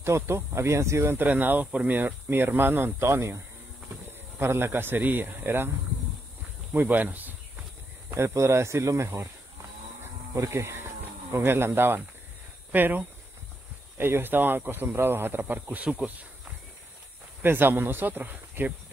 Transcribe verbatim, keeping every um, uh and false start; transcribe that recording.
Toto habían sido entrenados por mi, mi hermano Antonio para la cacería. Eran muy buenos. Él podrá decirlo mejor, porque con él andaban. Pero ellos estaban acostumbrados a atrapar cuzucos. Pensamos nosotros que